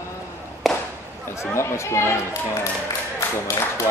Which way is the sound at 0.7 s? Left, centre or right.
Centre.